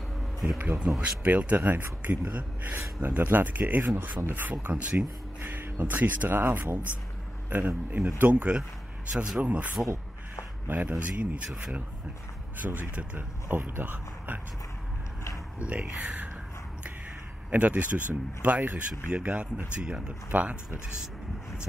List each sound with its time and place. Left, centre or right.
0.6 s speech: right
4.9 s speech: right
10.7 s speech: right
12.6 s speech: right
15.6 s speech: right
17.5 s speech: right